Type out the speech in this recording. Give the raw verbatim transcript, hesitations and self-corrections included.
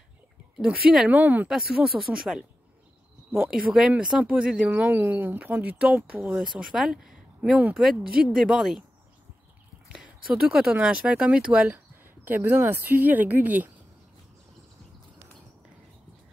Donc finalement, on monte pas souvent sur son cheval. Bon, il faut quand même s'imposer des moments où on prend du temps pour son cheval, mais on peut être vite débordé. Surtout quand on a un cheval comme Étoile, qui a besoin d'un suivi régulier.